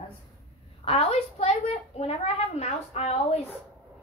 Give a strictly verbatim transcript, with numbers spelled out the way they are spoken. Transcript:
I always play with, whenever I have a mouse, I always